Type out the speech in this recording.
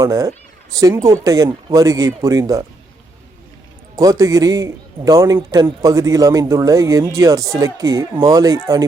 செங்கோட்டையன் வருகை புரிந்தார். கோத்தகிரி டானிங்டன் பகுதியில் அமைந்துள்ள எம்ஜிஆர் சிலைக்கு மாலை.